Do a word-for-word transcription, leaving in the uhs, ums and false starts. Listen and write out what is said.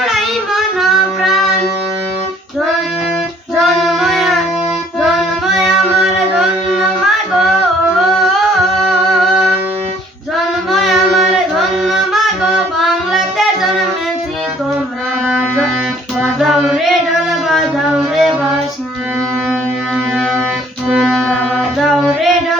জুড়াই মন প্রাণ। জন্ম জন্ম আমার ধন্য মাগো, জন্ম আমার ধন্য মাগো, বাংলাতে জন্মেছি। তোমরা বাজাও রে ঢোল, বাজাও রে বাঁশি, তোমরা বাজাও রে।